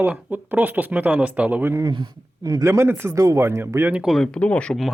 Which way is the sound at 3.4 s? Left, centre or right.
Right.